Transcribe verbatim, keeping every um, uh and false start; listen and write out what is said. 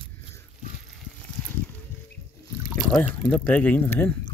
Olha, ainda pega ainda, tá vendo?